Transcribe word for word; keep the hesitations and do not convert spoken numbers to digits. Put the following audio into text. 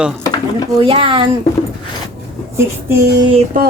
Ano po yan? sixty-four.